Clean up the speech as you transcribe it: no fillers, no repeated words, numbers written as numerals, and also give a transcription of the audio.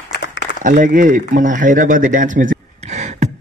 అలాగే మన Hyderabad dance music.